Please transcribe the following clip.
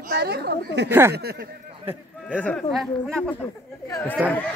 Parejo. Eso. Una foto. Está.